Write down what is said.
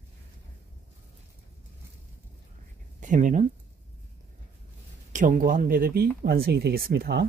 되면은 견고한 매듭이 완성이 되겠습니다.